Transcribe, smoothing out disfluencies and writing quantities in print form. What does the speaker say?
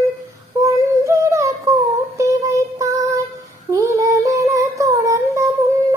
ஒன்றிட கூட்டி வைத்தாய். நிழலென தொடர்ந்த.